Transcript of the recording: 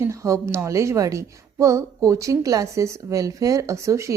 Hub नॉलेजवाडी व coaching classes welfare association.